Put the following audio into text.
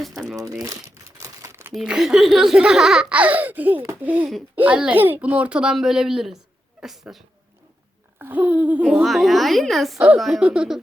Gösterme o büyük. Nimet. Anne, bunu ortadan bölebiliriz. Isır. Oha ya, yine ısırdı hayvan.